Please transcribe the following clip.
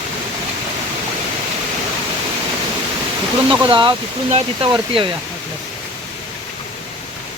तिकडून नको जाव, तिकडून जाऊ, तिथं वरती येऊया वाटल्यास.